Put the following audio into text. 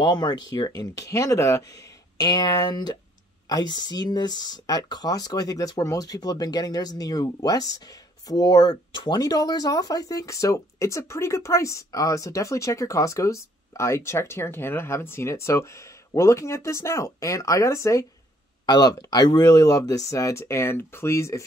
Walmart here in Canada, and I've seen this at Costco. I think that's where most people have been getting theirs in the US for $20 off, I think. So it's a pretty good price. So definitely check your Costco's. I checked here in Canada, haven't seen it. So we're looking at this now, and I gotta say, I love it. I really love this scent, and please, if